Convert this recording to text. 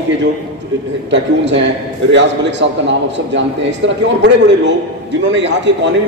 के जो टाइकून्स हैं, रियाज मलिक साहब का नाम आप सब जानते हैं, इस तरह के और बड़े बड़े लोग जिन्होंने यहाँ की इकॉनमी।